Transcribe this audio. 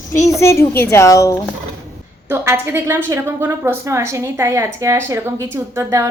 ফ্রিজে ঢুকে যাও। তো আজকে দেখলাম সেরকম কোনো প্রশ্ন আসেনি, তাই আজকে আর সেরকম কিছু উত্তর দেওয়ার।